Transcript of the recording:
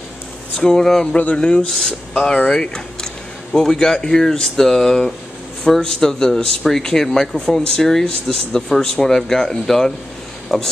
What's going on, Brother Noose? Alright, what we got here is the first of the spray can microphone series. This is the first one I've gotten done. I'm